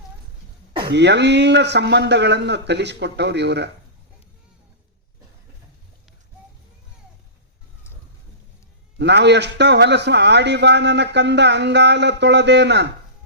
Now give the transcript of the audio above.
ಈ ಎಲ್ಲ ಸಂಬಂಧಗಳನ್ನು ಕಲಿಸಿಕೊಟ್ಟವ್ರು ಇವರ. ನಾವು ಎಷ್ಟೋ ಹೊಲಸು ಆಡಿಬಾನನ ಕಂದ ಅಂಗಾಲ ತೊಳದೇನ.